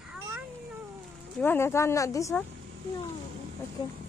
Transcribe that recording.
You want that one, not this one? No. Okay.